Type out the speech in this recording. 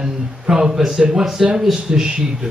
And Prabhupada said, "What service does she do?"